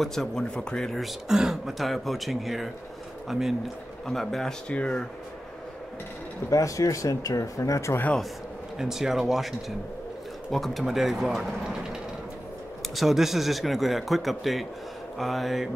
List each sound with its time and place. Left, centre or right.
0.0 s speech: centre
0.9 s speech: centre
6.5 s speech: left
8.7 s speech: centre
12.9 s speech: centre